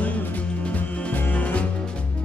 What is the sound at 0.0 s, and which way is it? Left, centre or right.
Music, left.